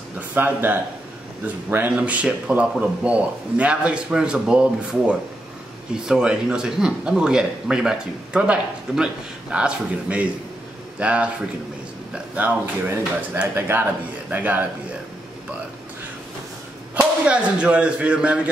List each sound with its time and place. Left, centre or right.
0.3 s speech: right
1.9 s a man's voice: centre
17.3 s speech: centre